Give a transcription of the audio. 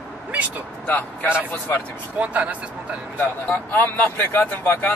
Mișto. Da, chiar a fost foarte mișto. Spontan, astea spontane. Da. N-am plecat în vacanță.